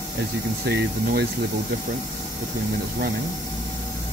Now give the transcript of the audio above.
As you can see, the noise level difference between when it's running.